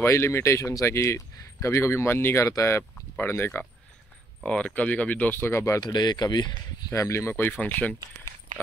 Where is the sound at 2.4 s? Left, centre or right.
Left.